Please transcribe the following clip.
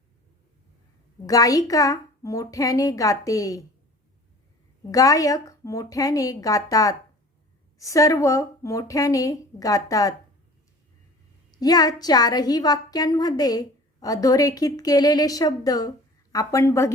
गायिका मोठ्याने गाते. गायक मोठ्याने गातात. सर्व मोठ्याने गातात. या चारही वाक्यांमध्ये अधोरेखित केलेले शब्द आपण.